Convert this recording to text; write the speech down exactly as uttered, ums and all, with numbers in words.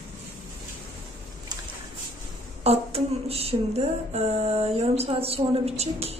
Attım şimdi. Ee, yarım saat sonra bitecek.